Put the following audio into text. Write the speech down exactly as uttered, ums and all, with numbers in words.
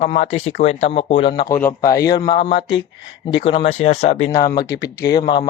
Kamatik, si kwenta mo kulang na kulang pa. Yun mga kamatik, hindi ko naman sinasabi na magtipid kayo mga.